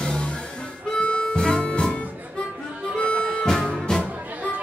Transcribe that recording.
(no speech)